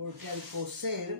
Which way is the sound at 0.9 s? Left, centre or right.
Right.